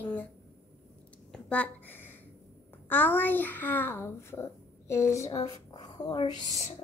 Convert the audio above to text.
But all I have is, of course,